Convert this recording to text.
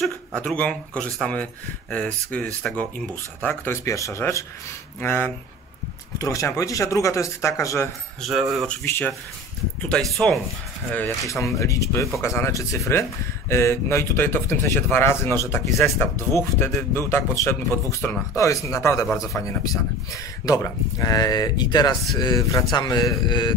A drugą korzystamy z tego imbusa, tak? To jest pierwsza rzecz, którą chciałem powiedzieć, a druga to jest taka, że oczywiście tutaj są jakieś tam liczby pokazane, czy cyfry. No i tutaj to w tym sensie dwa razy, no że taki zestaw dwóch wtedy był tak potrzebny po dwóch stronach. To jest naprawdę bardzo fajnie napisane. Dobra, i teraz wracamy.